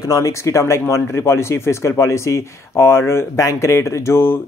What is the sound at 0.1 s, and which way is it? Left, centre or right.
Speech, left.